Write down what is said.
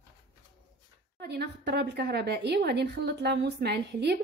غادي ناخذ الطراب الكهربائي وغادي نخلط la mousse مع الحليب.